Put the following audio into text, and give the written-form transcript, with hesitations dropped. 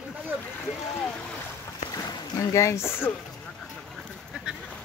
Yan guys.